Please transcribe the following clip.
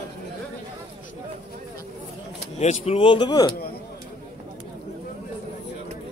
Nechi pul bo'ldi bu?